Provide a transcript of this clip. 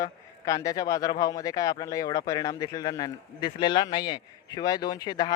कांद्याच्या बाजारभावामध्ये काय आपल्याला एवढा परिणाम दिसलेला नाही आहे. शिवाय 210.